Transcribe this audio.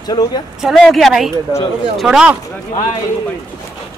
चलो हो गया, चलो हो गया भाई, छोड़ो।